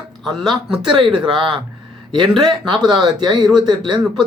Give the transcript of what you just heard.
அல்லாஹ் முத்திரையிடுகிறான் என்று 40வது அத்தியாயம் 28லேருந்து.